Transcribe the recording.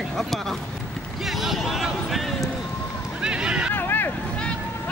Apa?